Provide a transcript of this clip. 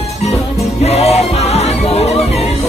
You're my golden.